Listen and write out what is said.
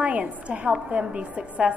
Clients to help them be successful.